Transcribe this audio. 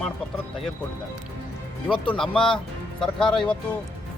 ಪ್ರಮಾಣ ಪತ್ರ ತೆಗೆದುಕೊಂಡಿದ್ದಾರೆ. ಇವತ್ತು ನಮ್ಮ ಸರ್ಕಾರ ಇವತ್ತು.